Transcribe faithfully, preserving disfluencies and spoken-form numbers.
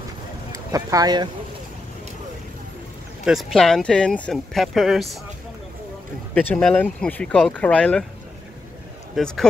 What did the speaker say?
Papaya. There's plantains and peppers, and bitter melon, which we call karela. There's